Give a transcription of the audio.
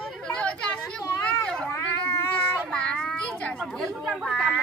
ওই যে আসিয়ে ঘুমাইছে, কি চাস?